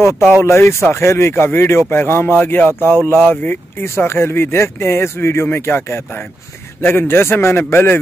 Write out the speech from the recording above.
अताउल्लाह ईसा खेलवी का वीडियो पैगाम आ गया। अताउल्लाह ईसा खेलवी देखते हैं इस वीडियो में क्या कहता है। लेकिन जैसे मैंने पहले।